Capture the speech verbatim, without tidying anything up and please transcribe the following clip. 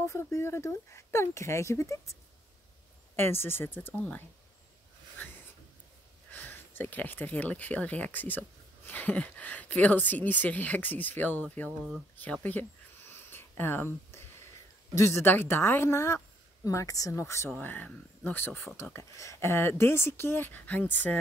Overburen doen, dan krijgen we dit. En ze zet het online. Ze krijgt er redelijk veel reacties op. Veel cynische reacties, veel, veel grappige. Um, dus de dag daarna maakt ze nog zo, um, nog zo foto. Uh, deze keer hangt ze.